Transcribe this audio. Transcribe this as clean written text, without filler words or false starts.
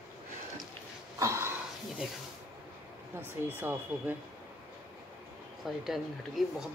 ये देखो कितना सही साफ हो गए, सारी टैनिंग हट गई। बहुत।